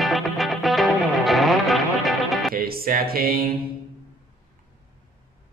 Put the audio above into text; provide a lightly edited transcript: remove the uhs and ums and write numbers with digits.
Okay, setting.